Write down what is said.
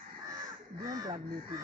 Di yon blag m ekri.